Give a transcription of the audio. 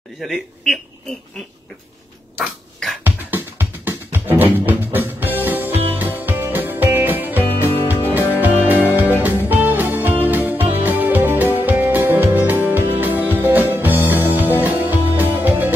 Sali.